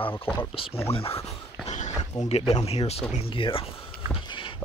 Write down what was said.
5 o'clock this morning. I'm gonna get down here so we can get